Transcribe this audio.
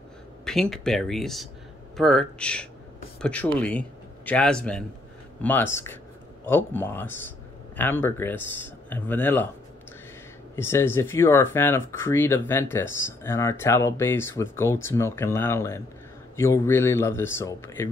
pink berries, birch, patchouli, jasmine, musk, oakmoss, ambergris, and vanilla. He says, if you are a fan of Creed Aventus and are tallow based with goat's milk and lanolin, you'll really love this soap. It